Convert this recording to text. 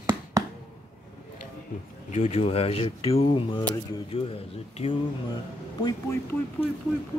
Jojo has a tumor. Jojo has a tumor. Pui pui pui pui pui pui.